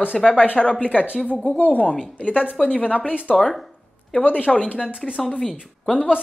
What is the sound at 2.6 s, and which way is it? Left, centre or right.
Speech, centre.